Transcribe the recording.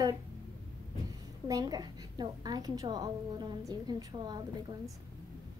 Lame girl. No, I control all the little ones. You control all the big ones.